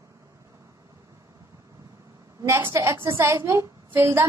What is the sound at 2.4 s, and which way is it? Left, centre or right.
A woman's voice, right.